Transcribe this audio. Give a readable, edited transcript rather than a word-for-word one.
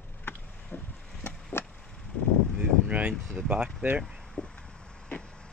Moving round to the back there.